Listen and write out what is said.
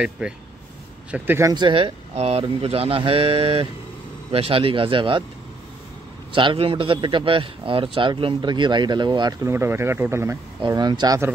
पे शक्तिखंड से है और इनको जाना है वैशाली गाज़ियाबाद। 4 किलोमीटर तक पिकअप है और 4 किलोमीटर की राइड है, लगभग 8 किलोमीटर बैठेगा टोटल में। और 49 रुपये।